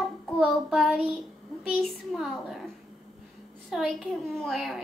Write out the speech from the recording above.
Grow Buddy, be smaller so I can wear it.